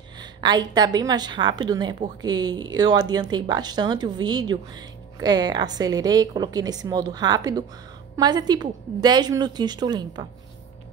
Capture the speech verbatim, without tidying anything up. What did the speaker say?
Aí tá bem mais rápido, né? Porque eu adiantei bastante o vídeo, é, acelerei, coloquei nesse modo rápido. Mas é tipo dez minutinhos tu limpa.